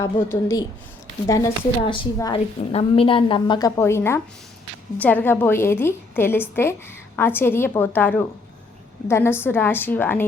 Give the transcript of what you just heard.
రాబోతుంది. ధనస్సు రాశి వారికి నమ్మినా నమ్మకపోయినా జరగబోయేది తెలిస్తే ఆశ్చర్యపోతారు. ధనస్సు రాశి అనే.